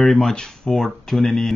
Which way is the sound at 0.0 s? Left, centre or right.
Centre.